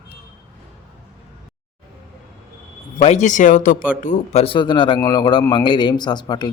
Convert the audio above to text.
వైద్య సేవతో పాటు పరిశోధన రంగంలో కూడా మంగళగిరి ఎయిమ్స్ హాస్పిటల్.